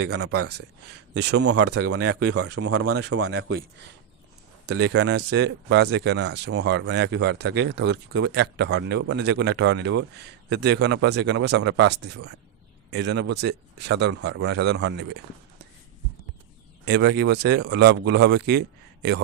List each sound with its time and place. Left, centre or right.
0.0 s speech: right
1.1 s speech: right
1.6 s speech: right
2.1 s speech: right
3.2 s speech: right
4.6 s speech: right
16.8 s speech: right